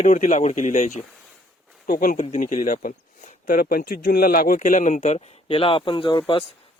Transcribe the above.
वरती लागवड केलेली आहे याची, टोकन पद्धतीने केलेली आहे आपण. तर 25 जूनला लागवड केल्यानंतर याला आपण जवळपास